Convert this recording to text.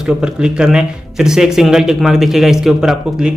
उसके ऊपर क्लिक करना है। फिर से एक single tick mark दिखेगा, इसके ऊपर आपको क्लिक।